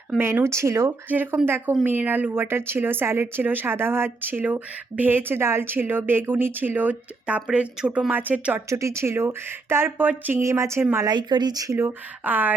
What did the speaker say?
Menu ছিল। যেরকম দেখো মিনারেল ওয়াটার ছিল, স্যালাড ছিল, সাদা ভাত ছিল, ভেজ ডাল ছিল, বেগুনি ছিল, তারপরে ছোটো মাছের চচ্চড়ি ছিল, তারপর চিংড়ি মাছের মালাইকারি ছিল আর।